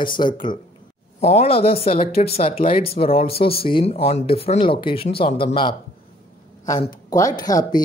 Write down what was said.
Circle. All other selected satellites were also seen on different locations on the map. I'm quite happy.